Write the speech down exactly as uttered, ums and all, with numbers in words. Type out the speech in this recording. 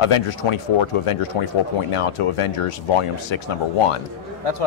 Avengers twenty-four to Avengers twenty-four point now to Avengers Volume six, number one. That's what.